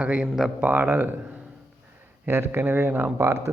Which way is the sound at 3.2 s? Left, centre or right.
Right.